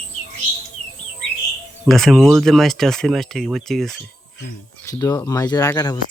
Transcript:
গাছের মূল যে মাছটা আছে মাছটা কি বচে গেছে, শুধু মাছের আকার।